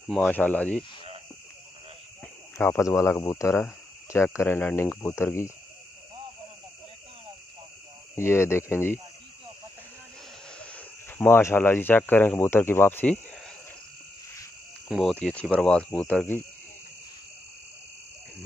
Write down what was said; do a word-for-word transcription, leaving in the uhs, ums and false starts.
माशाल्लाह जी, हाफिज़ वाला कबूतर है। चेक करें लैंडिंग कबूतर की, ये देखें जी माशाल्लाह जी, चेक करें कबूतर की वापसी, बहुत ही अच्छी परवाज़ कबूतर की।